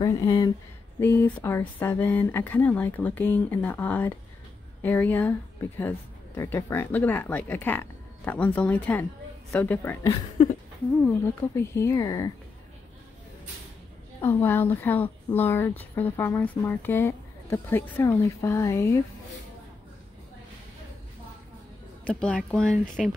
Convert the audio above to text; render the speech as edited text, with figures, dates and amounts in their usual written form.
And these are 7. I kind of like looking in the odd area because they're different. Look at that, like a cat. That one's only 10. So different. Ooh, look over here. Oh wow, look how large for the farmer's market. The plates are only 5. The black one, same